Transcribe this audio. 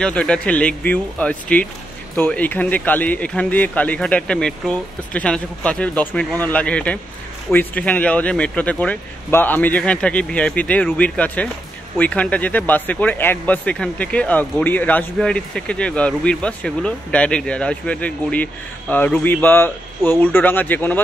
তো এটা হচ্ছে lake view street. তো এখান দিয়ে কালীঘাটে একটা মেট্রো স্টেশন আছে খুব কাছে, 10 মিনিট মতন লাগে হেঁটে। ওই স্টেশনে যাওয়া যায় মেট্রোতে করে, বা আমি যেখানে থাকি ভিআইপিতে রুবির কাছে, ওইখানটা যেতে বাসে করে এক বাস এখান থেকে গড়িয়ে রাসবিহারীর থেকে যে রুবির বাস সেগুলো ডাইরেক্ট যায়। রাসবিহারী থেকে গড়িয়ে রুবি বা উল্টোডাঙ্গা যে কোনো বাস।